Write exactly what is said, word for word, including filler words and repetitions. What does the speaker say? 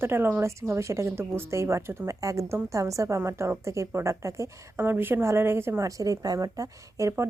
কতটা long lasting হবে সেটা কিন্তু বুঝতেই পারছো তোমরা। একদম থামস আপ আমার তরফ থেকে এই প্রোডাক্টটাকে। আমার ভীষণ ভালো লেগেছে মার্সের এই প্রাইমারটা। এরপর।